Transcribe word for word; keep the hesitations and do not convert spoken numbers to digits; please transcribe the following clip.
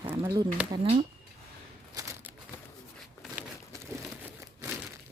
ค่ะมาลุ้นกันเนาะ